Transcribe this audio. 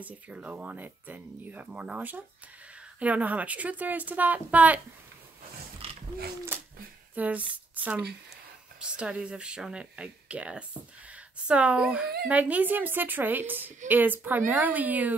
If you're low on it, then you have more nausea. I don't know how much truth there is to that, but there's some studies have shown it, I guess. So magnesium citrate is primarily used.